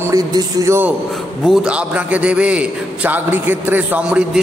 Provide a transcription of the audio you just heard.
সমৃদ্ধির সুযোগ বুধ আপনাকে দেবে। চাকরি ক্ষেত্রে সমৃদ্ধি।